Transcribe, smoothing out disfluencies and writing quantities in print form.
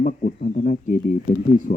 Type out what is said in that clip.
มกุฏพันธนเจดีย์เป็นที่สว